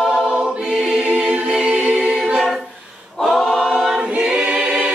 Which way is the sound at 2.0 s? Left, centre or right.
Centre.